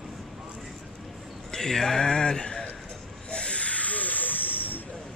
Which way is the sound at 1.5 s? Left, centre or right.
Centre.